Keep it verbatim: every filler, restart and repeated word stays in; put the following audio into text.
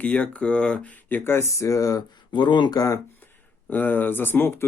Як е, якась е, воронка е, засмоктує.